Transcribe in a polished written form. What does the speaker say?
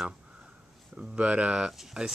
But I